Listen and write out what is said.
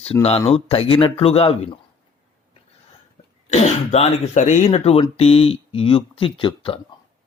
ఇస్తున్నాను, తగినట్లుగా విను. దానికి సరైనటువంటి యుక్తి చెప్తాను.